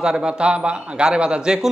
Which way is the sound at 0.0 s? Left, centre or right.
Centre.